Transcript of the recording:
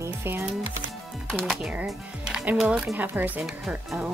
Fans in here, and Willow can have hers in her own.